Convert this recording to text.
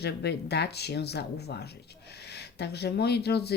Żeby dać się zauważyć. Także moi drodzy,